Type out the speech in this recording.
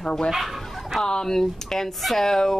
Her with. And so.